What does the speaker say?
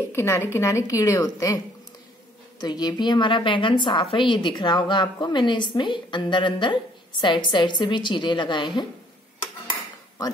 किनारे किनारे कीड़े होते हैं। तो ये भी हमारा बैंगन साफ है, ये दिख रहा होगा आपको। मैंने इसमें अंदर अंदर साइड साइड से भी चीरे लगाए हैं। और